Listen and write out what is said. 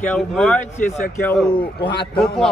Aqui é o Morte, esse aqui é o Ratão.